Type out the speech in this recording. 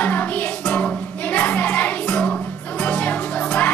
To mi je śmuch, nie mlaskać ani słuch, znów muszę łóżko.